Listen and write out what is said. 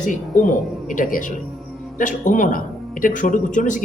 ওম, এটাকে আসলে এটা আসলে ওম না, এটা সঠিক উচ্চারণ হচ্ছে।